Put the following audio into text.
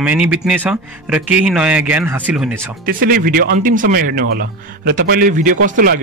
समय नै बित्नेछ र केही नयाँ ज्ञान हासिल हुनेछ। त्यसैले भिडियो अन्तिमसम्म हेर्नुहोला र तपाईले भिडियो कस्तो लाग्यो।